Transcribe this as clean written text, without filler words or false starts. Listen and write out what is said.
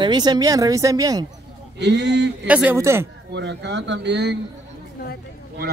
Revisen bien, revisen bien. Y eso ya usted. Por acá también.